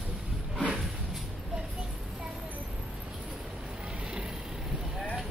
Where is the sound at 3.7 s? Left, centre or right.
Right.